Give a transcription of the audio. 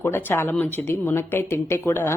కూడా చాలా మంచిది. మునక్కాయ తింటే కూడా.